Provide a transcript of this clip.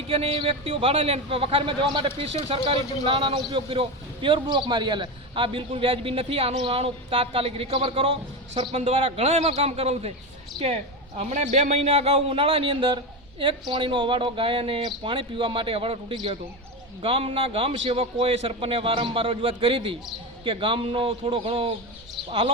તરીકેની વ્યક્તિઓ ભાડે લે, વખારમાં જવા માટે સ્પેશિયલ સરકારી નાણાંનો ઉપયોગ કર્યો, પ્યોર બ્લોક મારી આલે. આ બિલકુલ વ્યાજબી નથી. આનું નાણું તાત્કાલિક રિકવર કરો. સરપંચ દ્વારા ઘણા એમાં કામ કરેલું છે કે હમણાં 2 મહિના અગાઉ ઉનાળાની અંદર એક પાણીનો અવાડો, ગાયને પાણી પીવા માટે અવાડો તૂટી ગયો હતો. ગામના ગામ સેવકોએ સરપંચને વારંવાર રજૂઆત કરી હતી કે ગામનો થોડો ઘણો હાલો.